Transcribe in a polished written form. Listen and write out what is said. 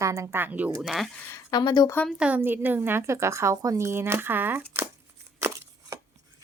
การณ์ต่างๆ อยู่นะ เรามาดูเพิ่มเติมนิดนึงนะเกี่ยวกับเขาคนนี้นะคะ